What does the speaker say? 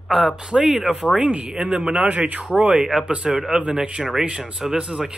Played a Ferengi in the Menage a Troi episode of The Next Generation. So this is like